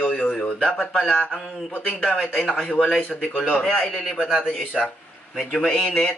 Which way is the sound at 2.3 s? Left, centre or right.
Centre.